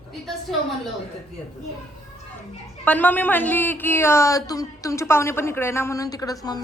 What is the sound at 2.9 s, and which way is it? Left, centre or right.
A man's voice, centre.